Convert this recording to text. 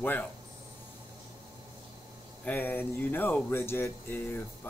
Well. And you know, Bridget, if